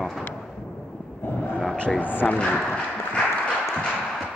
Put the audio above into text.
Raczej za miękko.